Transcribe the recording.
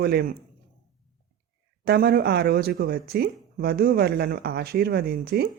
తమరు ఆ రోజుకు వచ్చి వధూవరులను ఆశీర్వదించి.